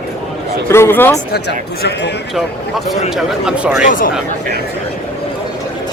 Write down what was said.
그러고서 탄창, 도시락통. 저 박스 한 장을 I'm sorry.